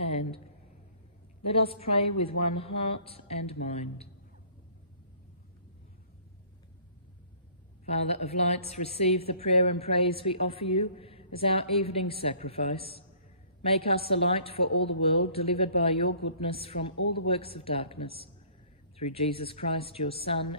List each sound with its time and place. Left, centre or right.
0.0 s a sound: left
1.4 s a woman's voice: left
7.8 s a woman's voice: left